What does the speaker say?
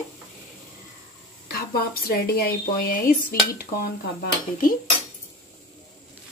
Kebabs ready అయిపోయాయి. Sweet corn kebab ఇది.